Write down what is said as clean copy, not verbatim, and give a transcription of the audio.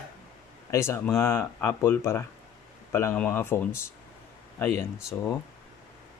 Ay, sa mga Apple pala nga mga phones. Ayan, so.